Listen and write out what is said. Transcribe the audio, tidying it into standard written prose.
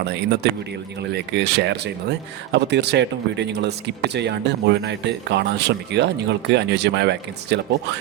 ഇന്നത്തെ വീഡിയോയിൽ നിങ്ങളിലേക്ക് ഷെയർ ചെയ്യുന്നത്. അപ്പോൾ തീർച്ചയായിട്ടും വീഡിയോ നിങ്ങൾ സ്കിപ്പ് ചെയ്യാണ്ട് മുഴുവനായിട്ട് കാണാൻ ശ്രമിക്കുക. നിങ്ങൾക്ക് അനുയോജ്യമായ വാക്കൻസി ചിലപ്പോൾ